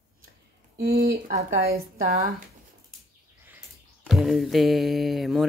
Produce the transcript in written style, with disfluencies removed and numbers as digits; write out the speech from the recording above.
Y acá está el de